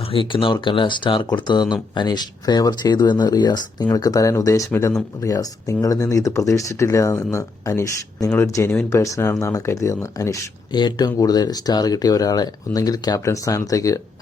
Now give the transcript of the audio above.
അർഹിക്കുന്നവർക്കല്ല star കൊടുത്തതെന്നും Aneesh. Favour ചെയ്തു എന്ന് റിയാസ്. നിങ്ങൾക്ക് തരാൻ ഉദ്ദേശമില്ലെന്നും റിയാസ്. നിങ്ങളിൽ നിന്ന് ഇത് പ്രതീക്ഷിച്ചിട്ടില്ല എന്ന് അനീഷ്. നിങ്ങളൊരു ജെന്യുവിൻ പേഴ്സണാണെന്നാണ് കരുതിയതെന്ന് അനീഷ്. ഏറ്റവും കൂടുതൽ സ്റ്റാർ കിട്ടിയ ഒരാളെ ഒന്നെങ്കിൽ ക്യാപ്റ്റൻ സ്ഥാനത്തേക്ക്